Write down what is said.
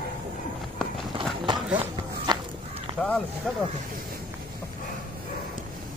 تعال.